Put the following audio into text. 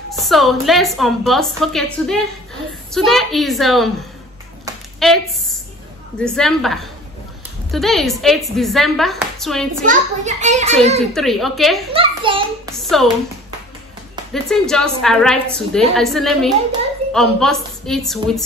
So let's unbox. Okay, today is 8th December. Today is 8th December 2023. Okay, so the thing just arrived today. I said let me unbox it with